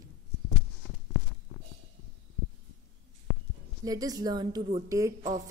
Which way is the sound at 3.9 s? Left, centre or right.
Centre.